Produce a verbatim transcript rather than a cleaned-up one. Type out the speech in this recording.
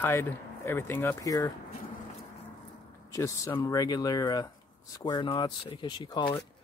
Tied everything up here. Just some regular uh, square knots, I guess you call it.